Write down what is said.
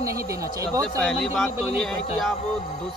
नहीं देना चाहिए। बहुत सारे पहली बात तो ये है कि आप।